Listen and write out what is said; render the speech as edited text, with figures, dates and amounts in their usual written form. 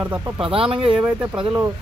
తప్ప ప్రధానంగా ఏవైతే ప్రజలు